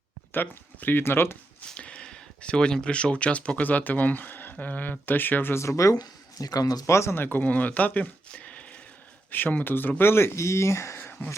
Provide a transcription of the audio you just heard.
Так, привіт, народ. Сьогодні прийшов час показати вам те, що я вже зробив, яка в нас база, на якому воно етапі, що ми тут зробили і, можливо,